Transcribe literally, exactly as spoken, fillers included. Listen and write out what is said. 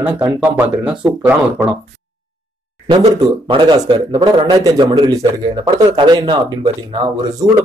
Confirm பாத்துருங்க, சூப்பரான ஒரு படம். Number two Madagascar. இந்த படம் ரெண்டாயிரத்தி அஞ்சாம் ஆண்டு ரிலீஸ் ஆயிருக்கு. இந்த படத்தோட கதை என்ன அப்படின்னு பாத்தீங்கன்னா, ஒரு ஜூல.